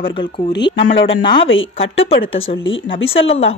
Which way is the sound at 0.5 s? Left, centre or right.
Left.